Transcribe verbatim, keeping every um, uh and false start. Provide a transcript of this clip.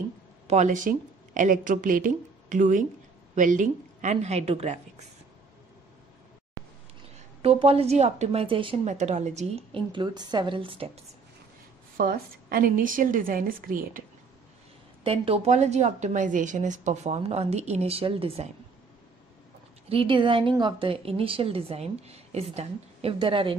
Polishing, electroplating, gluing, welding, and hydrographics. Topology optimization methodology includes several steps. First, an initial design is created. Then topology optimization is performed on the initial design. Redesigning of the initial design is done if there are any